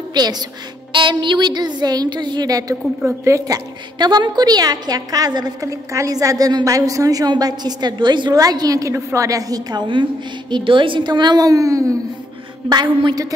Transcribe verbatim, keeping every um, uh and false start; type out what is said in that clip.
Preço é mil e duzentos direto com o proprietário. Então vamos curiar aqui a casa, ela fica localizada no bairro São João Batista dois, do ladinho aqui do Flora Rica um e dois. Então é um bairro muito